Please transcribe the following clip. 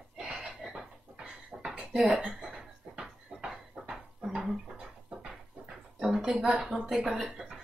You can do it. Don't think about it, don't think about it.